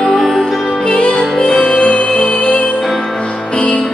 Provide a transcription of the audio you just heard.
In me.